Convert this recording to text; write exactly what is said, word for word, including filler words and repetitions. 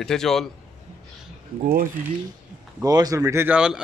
मीठे चावल, गोश्त जी, गोश्त और मीठे चावल।